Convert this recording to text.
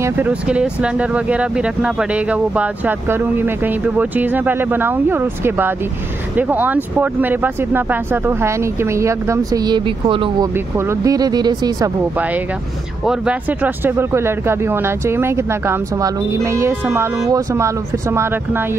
है, फिर उसके लिए सिलेंडर वगैरह भी रखना पड़ेगा, वो बात शात करूँगी मैं कहीं पे, वो चीज़ें पहले बनाऊँगी और उसके बाद ही। देखो ऑन स्पॉट मेरे पास इतना पैसा तो है नहीं कि मैं एकदम से ये भी खोलूँ वो भी खोलूँ, धीरे धीरे से ही सब हो पाएगा। और वैसे ट्रस्टेबल कोई लड़का भी होना चाहिए, मैं कितना काम संभालूंगी, मैं ये संभालूँ वो संभालूँ, फिर सामान रखना।